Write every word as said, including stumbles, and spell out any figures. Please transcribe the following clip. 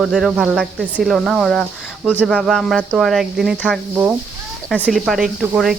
ওদেরও ভাল লাগতেছিল না। ওরা বলছে বাবা আমরা তো আর একদিনই থাকবো, স্লিপারে একটু করে।